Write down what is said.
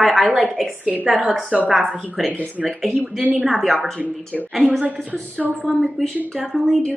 I like escaped that hug so fast that he couldn't kiss me. Like he didn't even have the opportunity to. And he was like, this was so fun. Like we should definitely do